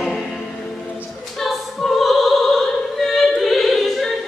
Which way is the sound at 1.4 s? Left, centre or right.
Centre.